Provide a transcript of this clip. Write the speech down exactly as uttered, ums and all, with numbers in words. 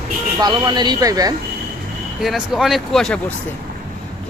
খুব ভালো মানেরই পাইবেন। এখানে আজকে অনেক কুয়াশা পড়ছে।